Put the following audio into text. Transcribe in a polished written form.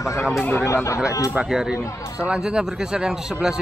Pasar Kambing Durenan Trenggalek di pagi hari ini. Selanjutnya bergeser yang di sebelah sini.